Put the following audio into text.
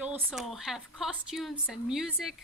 Also have costumes and music.